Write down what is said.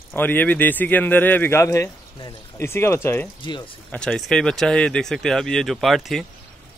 और ये भी देसी के अंदर है, अभी गाब है? नहीं। इसी का बच्चा है? जी। अच्छा, इसका ही बच्चा है। ये देख सकते हैं आप, ये जो पार्ट थी।